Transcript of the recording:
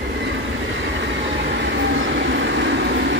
(no speech)